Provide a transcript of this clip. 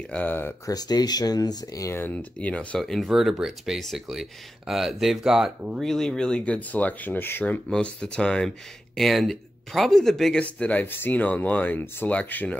crustaceans and, you know, so invertebrates basically. They've got really, really good selection of shrimp most of the time, and probably the biggest that I've seen online selection.